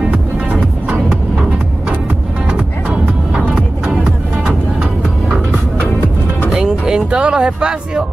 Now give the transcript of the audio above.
En todos los espacios.